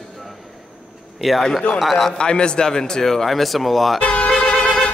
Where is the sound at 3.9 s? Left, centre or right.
Left.